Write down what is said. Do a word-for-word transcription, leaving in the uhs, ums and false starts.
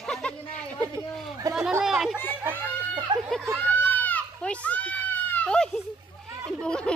Iwanan nyo na, iwanan nyo. Iwanan na yan. Uy! Uy! Yung bunga.